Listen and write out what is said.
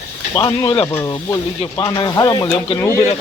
પાનનું એટલે બોલ કે પાન હારા મળે એમ કરીને ઊભી.